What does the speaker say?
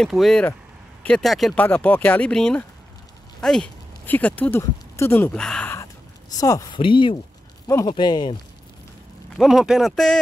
Poeira, que tem aquele paga-pó que é a librina. Aí fica tudo nublado, só frio. Vamos rompendo. Vamos rompendo até.